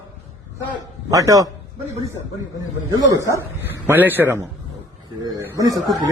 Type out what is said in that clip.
Auto. ಬನ್ನಿ ಬನ್ನಿ sir, ಬನ್ನಿ ಬನ್ನಿ ಬನ್ನಿ. ಎಲ್ಲೋಗ್ಬೇಕು ಸರ್? ಮಲ್ಲೇಶ್ವರಂ. ಬನ್ನಿ ಸರ್, ಕೂತ್ಕೊಳ್ಳಿ.